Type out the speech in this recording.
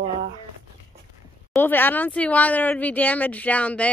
Wolfie, I don't see why there would be damage down there.